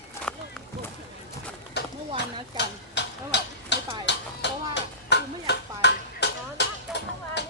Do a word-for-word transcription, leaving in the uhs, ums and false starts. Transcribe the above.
เมื่อวานนัดกันก็บอกไม่ไป เพราะว่ากูไม่อยากไป อ๋อนัดกันเมื่อวาน